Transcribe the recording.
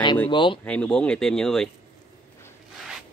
24 ngày tiêm nha quý vị.